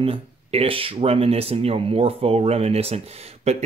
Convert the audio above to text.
Ish reminiscent, you know, Morpho reminiscent, but